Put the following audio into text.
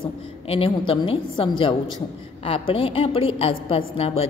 એને હું તમને સમજાવું છું. આપણે આપણી આસપાસના.